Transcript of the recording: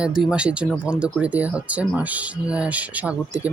2 মাসের জন্য বন্ধ করে দেওয়া হচ্ছে মাছ সাগর থেকে।